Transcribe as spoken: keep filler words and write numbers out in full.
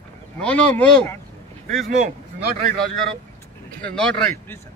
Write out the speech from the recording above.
No no move, please move. It's not right Raju garu, it's not right.